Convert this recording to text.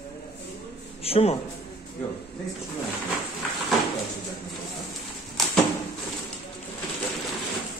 Şu mu? Yok. Neyse, şunu açalım. Bu da açılacak nasıl olsa.